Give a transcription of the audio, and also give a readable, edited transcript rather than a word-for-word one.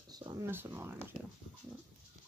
So I'm missing one or two.